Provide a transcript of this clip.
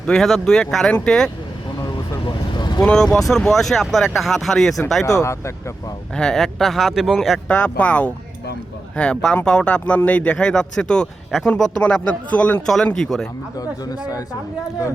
2002-এ কারেন্টে। 15 বছর বয়স তখন। 15 বছর বয়সে আপনার একটা হাত হারিয়েছেন, তাই তো? হাত একটা পাও। হ্যাঁ, একটা হাত এবং একটা পাও। বাম পাও। হ্যাঁ, বাম পাওটা আপনার নেই দেখাই যাচ্ছে। তো এখন বর্তমানে আপনার চলেন কি করে? আমি 10 জনের চাই চলি।